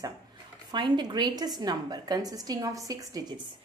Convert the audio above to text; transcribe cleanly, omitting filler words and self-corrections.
Find the greatest number consisting of 6 digits.